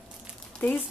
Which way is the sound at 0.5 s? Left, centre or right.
Centre.